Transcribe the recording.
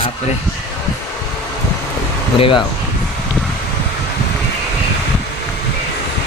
ତାପରେ ଘୁରେଇବା ଆଉ।